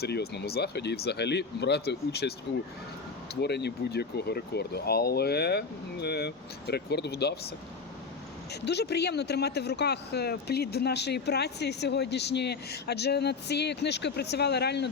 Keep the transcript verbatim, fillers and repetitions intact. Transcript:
Серйозному заході і взагалі брати участь у творенні будь-якого рекорду. Але е, рекорд вдався. Дуже приємно тримати в руках плід нашої праці сьогоднішньої, адже над цією книжкою працювала реально.